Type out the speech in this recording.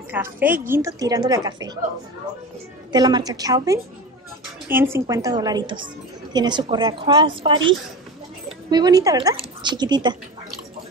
Café, guindo tirándole a café. De la marca Calvin en 50 dolaritos. Tiene su correa crossbody. Muy bonita, ¿verdad? Chiquitita.